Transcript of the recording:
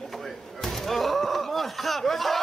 Come on.